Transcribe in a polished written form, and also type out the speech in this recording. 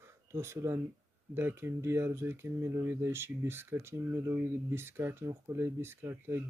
تاسو له دا کینډي هر ځای کې ملویدای شي. بیسکټ یې ملوي، بیسکټ یې ښکلی بیسکټ دی.